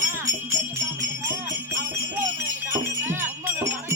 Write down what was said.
எங்க சாமி என்ன? அவன் துரியோதனன் எங்க சாமி என்ன?